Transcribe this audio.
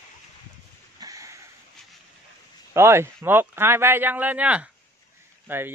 Rồi, 1, 2, 3 giăng lên nha. Đây.